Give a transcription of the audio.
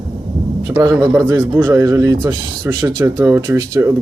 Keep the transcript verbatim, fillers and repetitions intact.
Przepraszam was bardzo, jest burza, jeżeli coś słyszycie, to oczywiście.